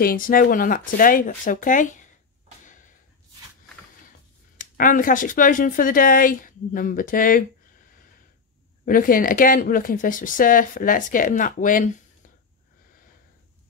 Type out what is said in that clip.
So no one on that today, that's okay. And the cash explosion for the day, number 2. We're looking again, we're looking for this with Surf. Let's get him that win.